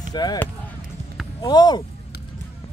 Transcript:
Set. Oh!